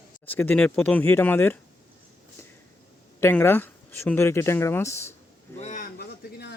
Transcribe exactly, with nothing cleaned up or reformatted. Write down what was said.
আজকে দিনের প্রথম হিট আমাদের ট্যাংরা, সুন্দর একটি ট্যাংরা মাছ।